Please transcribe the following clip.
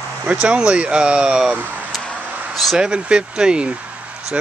It's only 7:15.